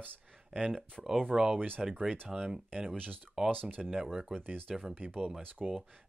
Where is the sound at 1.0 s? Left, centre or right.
Centre.